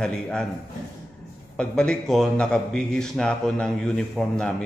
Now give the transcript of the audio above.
Tanghalian. Pagbalik ko, nakabihis na ako ng uniform namin.